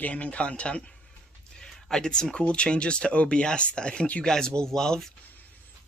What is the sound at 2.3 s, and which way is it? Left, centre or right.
Speech, left.